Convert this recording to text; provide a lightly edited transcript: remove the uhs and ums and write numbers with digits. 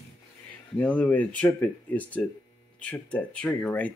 And the only way to trip it is to trip that trigger right